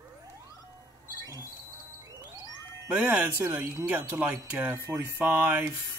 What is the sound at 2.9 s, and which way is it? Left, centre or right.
Speech, centre.